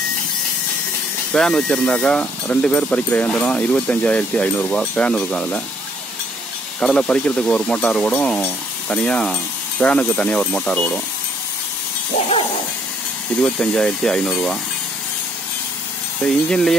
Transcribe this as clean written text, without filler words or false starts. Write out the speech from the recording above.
Fan வச்சுருந்தாக்கா 2 பேர் பறிக்கிற இயந்திரம் 25,500 ரூபா. ஃபேன் இருக்கும் அதில். கடலை பறிக்கிறதுக்கு ஒரு மோட்டார் ஓடும் தனியாக, ஃபேனுக்கு தனியாக ஒரு மோட்டார் ஓடும். 25,500 ரூபா. இன்ஜின்லேயே.